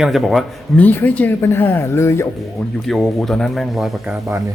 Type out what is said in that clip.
กำลังจะบอกว่ามีเคยเจอปัญหาเลยโอ้โหยูกิโอกูตอนนั้นแม่งรอยปากกาบานเลย